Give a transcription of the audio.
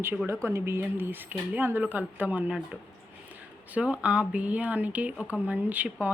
నుంచి కూడా కొన్ని బియ్యం తీసుకెళ్ళి అందులో కలుపుతాం అన్నట్టు. సో ఆ బియ్యానికి ఒక మంచి.